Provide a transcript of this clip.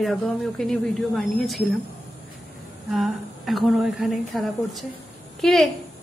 এর আগেও আমি ওকে নিয়ে ভিডিও বানিয়েছিলাম। এখনও এখানে খেলা করছে। কিরে?